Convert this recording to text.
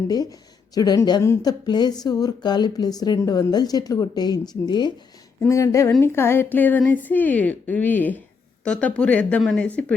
చూడండి అంత ప్లేస్, ఊరు ఖాళీ ప్లేస్, 200 చెట్లు కొట్టేయించింది. ఎందుకంటే అవన్నీ కాయట్లేదు అనేసి ఇవి తోతాపూరి వేద్దామనేసి.